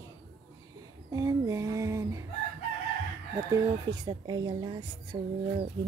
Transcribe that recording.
And then, but we will fix that area last. So we